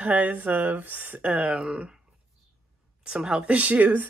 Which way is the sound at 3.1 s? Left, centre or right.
Centre.